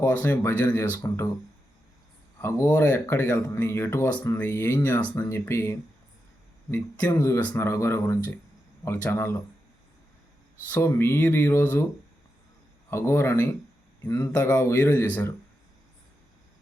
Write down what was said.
కోసమే భజన చేసుకుంటూ అఘోర ఎక్కడికి వెళ్తుంది, ఎటు వస్తుంది, ఏం చేస్తుందని చెప్పి నిత్యం చూపిస్తున్నారు అఘోర గురించి వాళ్ళ ఛానల్లో. సో మీరు ఈరోజు అఘోరాని ఇంతగా వైరల్ చేశారు.